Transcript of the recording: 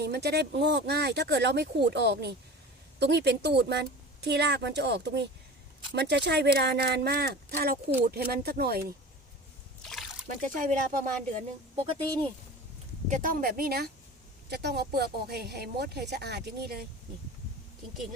มันจะได้งอกง่าย ถ้าเกิดเราไม่ขูดออกนี่ ตรงนี้เป็นตูดมันที่รากมันจะออกตรงนี้ มันจะใช้เวลานานมาก ถ้าเราขูดให้มันสักหน่อยนี่ มันจะใช้เวลาประมาณเดือนหนึ่งปกตินี่ จะต้องแบบนี้นะ จะต้องเอาเปลือกออกให้หมดให้สะอาดอย่างนี้เลยนี่ จริงๆ